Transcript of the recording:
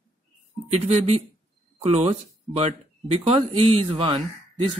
It will be closed, but because E is 1, this